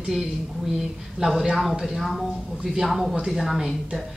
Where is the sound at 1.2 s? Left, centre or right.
Centre.